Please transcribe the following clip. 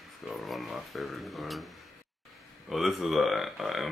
Let's go over one of my favorite cars. Well, this is a.